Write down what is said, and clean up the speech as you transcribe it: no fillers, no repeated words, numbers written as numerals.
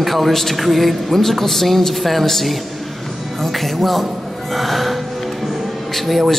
Colors to create whimsical scenes of fantasy. Okay, well, actually I was